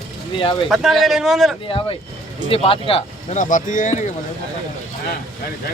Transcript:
ఇది 50. 14,800. ఇది 50. ఇది 25.